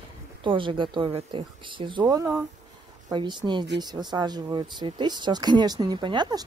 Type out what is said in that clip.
Тоже готовят их к сезону. По весне здесь высаживают цветы. Сейчас, конечно, непонятно, что.